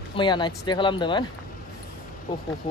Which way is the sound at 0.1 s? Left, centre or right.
Centre.